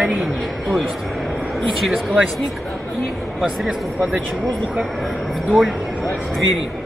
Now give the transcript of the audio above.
То есть и через колосник, и посредством подачи воздуха вдоль двери.